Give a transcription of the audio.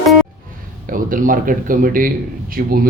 याबद्दल मार्केट कमिटीची भूमिका.